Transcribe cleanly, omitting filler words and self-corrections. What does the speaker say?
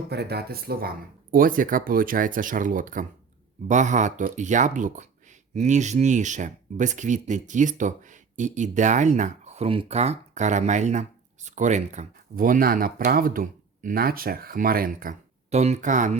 Передати словами. Ось яка виходить шарлотка. Багато яблук, ніжніше безквітне тісто і ідеальна хрумка карамельна скоринка. Вона направду, наче хмаринка. Тонка.